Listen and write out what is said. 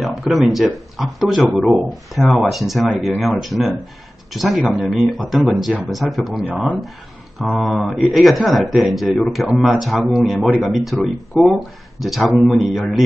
그러면 이제 압도적으로 태아와 신생아에게 영향을 주는 주산기 감염이 어떤 건지 한번 살펴보면, 아기가 태어날 때 이제 이렇게 엄마 자궁의 머리가 밑으로 있고 이제 자궁문이 열리.